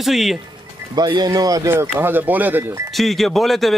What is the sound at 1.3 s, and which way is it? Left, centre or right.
Speech, right.